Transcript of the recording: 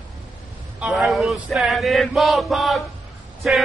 I will stand in Moore Park.